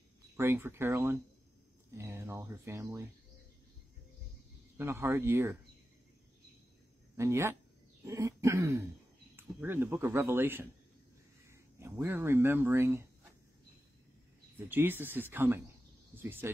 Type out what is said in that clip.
Praying for Carolyn and all her family. It's been a hard year. And yet, we're in the book of Revelation, and we're remembering that Jesus is coming, as we said.